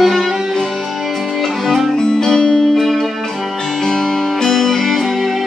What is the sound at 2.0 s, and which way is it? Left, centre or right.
Music, left.